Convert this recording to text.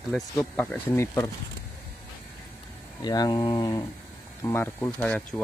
Teleskop pakai sniper yang markul saya jual.